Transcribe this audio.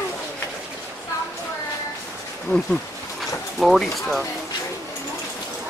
Lordy stuff.